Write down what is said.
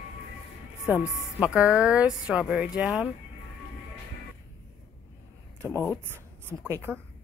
Some Smucker's strawberry jam. Some oats. Some Quaker.